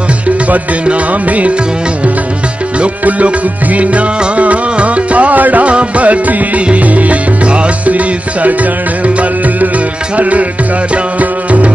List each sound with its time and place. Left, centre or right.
3.1 s music: right
11.1 s music: right